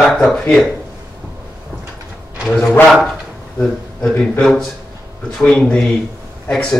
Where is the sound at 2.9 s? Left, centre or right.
Centre.